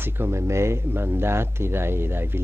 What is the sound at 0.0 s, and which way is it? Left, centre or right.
Speech, right.